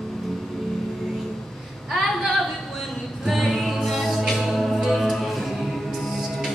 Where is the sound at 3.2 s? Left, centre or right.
Centre.